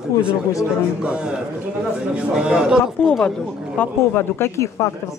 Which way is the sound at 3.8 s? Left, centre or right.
Left.